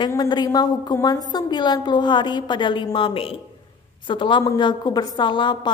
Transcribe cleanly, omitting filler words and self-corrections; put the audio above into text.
Teng menerima hukuman 90 hari pada 5 Mei setelah mengaku bersalah.